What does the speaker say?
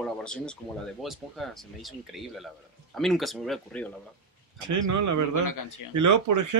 Colaboraciones como la de Bob Esponja se me hizo increíble, la verdad. A mí nunca se me hubiera ocurrido, la verdad. Sí, no, la verdad. Buena canción. Y luego, por ejemplo,